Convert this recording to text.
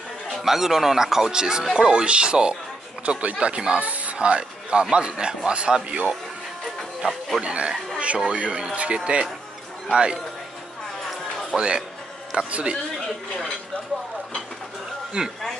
マグロの中落ちですね。これ美味しそう。ちょっといただきます。はい。まずね、わさびをたっぷりね、醤油につけて、はい、ここでがっつり。うん。